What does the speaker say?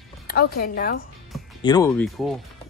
Okay, no. You know what would be cool?